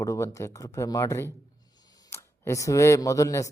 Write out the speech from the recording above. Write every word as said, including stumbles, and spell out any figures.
ಕೊಡುವಂತೆ ಕೃಪೆ ಮಾಡಿರಿ ಯೇಸುವೇ. ಮೊದಲನೇ.